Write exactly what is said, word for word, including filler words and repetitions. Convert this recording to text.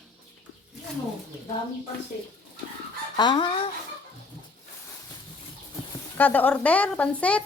Ano, daming pansit. Ah. Kada order, pansit.